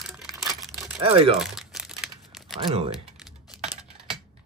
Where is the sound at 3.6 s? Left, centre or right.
Centre.